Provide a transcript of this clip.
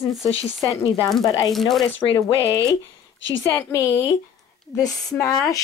And so she sent me them, but I noticed right away she sent me the Smash.